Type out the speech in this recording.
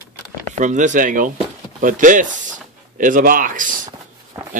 From this angle, but this is a box.